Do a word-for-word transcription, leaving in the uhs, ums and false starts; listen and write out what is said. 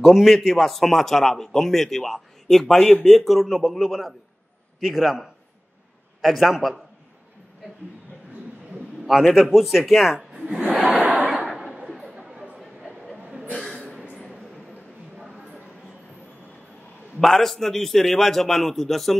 ગમે તેવા સમાચાર આવે, ગમે તેવા. એક ભાઈએ બે કરોડનો બંગલો બનાવ્યો તીઘરામાં, એક્ઝામ્પલ. આને તો પૂછશે ક્યાં? બારસના દિવસે રેવા જવાનું હતું, દસમ.